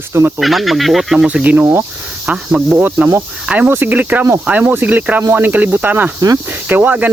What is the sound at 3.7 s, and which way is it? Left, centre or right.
Speech, right.